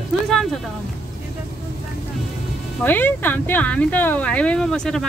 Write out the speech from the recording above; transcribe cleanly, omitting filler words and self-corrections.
सुनसान छ त है त। त्यो हामी त हाइवेमा बसेर।